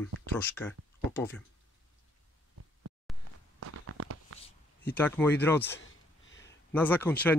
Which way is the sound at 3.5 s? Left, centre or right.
Right.